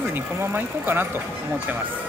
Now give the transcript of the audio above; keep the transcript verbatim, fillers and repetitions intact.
ずにこのまま行こうかなと思ってます。